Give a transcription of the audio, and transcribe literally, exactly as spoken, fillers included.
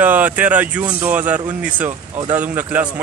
تیرہ جون دو ہزار انیس او دا زموږ د کلاس.